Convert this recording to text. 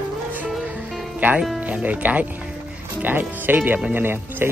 Cái em đây cái xí đẹp lên nha anh em, xí.